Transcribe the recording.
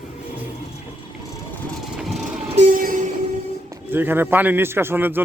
যেখানে পানি নিষ্কাশনের জন্য।